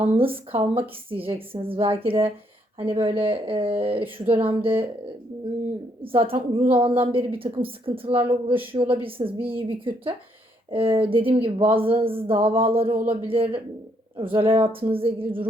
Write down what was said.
Yalnız kalmak isteyeceksiniz. Belki de hani böyle şu dönemde zaten uzun zamandan beri bir takım sıkıntılarla uğraşıyor olabilirsiniz. Bir iyi bir kötü. Dediğim gibi bazılarınızın davaları olabilir. Özel hayatınızla ilgili durum.